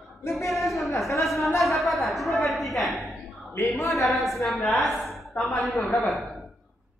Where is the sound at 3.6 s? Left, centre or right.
Left.